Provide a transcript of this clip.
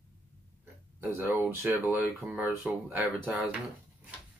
There's an old Chevrolet commercial advertisement.